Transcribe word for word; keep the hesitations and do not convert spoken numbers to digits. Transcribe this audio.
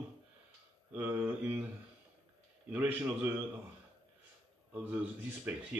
uh, in in relation of the of the, this plate here.